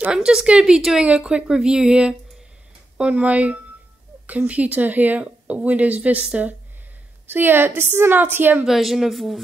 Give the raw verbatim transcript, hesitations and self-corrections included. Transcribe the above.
I'm just going to be doing a quick review here on my computer here, Windows Vista. So yeah, this is an R T M version of